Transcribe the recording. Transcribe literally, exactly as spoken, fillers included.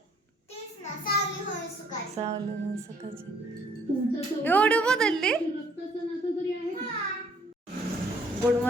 तेच ना, सावली होऊन सुखाची. सावली होऊन सुखाची. एवढी बदलली. रक्ताचं नातं तरी आहे. हा. गुड.